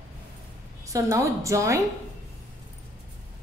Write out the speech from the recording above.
So now join.